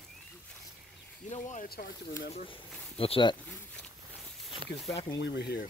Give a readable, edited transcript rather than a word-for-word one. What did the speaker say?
You know why it's hard to remember? What's that? Because back when we were here,